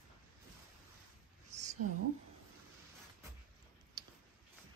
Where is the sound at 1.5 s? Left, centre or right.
Right.